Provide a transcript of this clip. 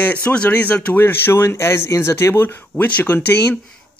So the result were shown as in the table which contain.